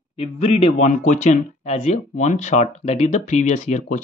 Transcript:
Every day one question as a one shot, that is the previous year question.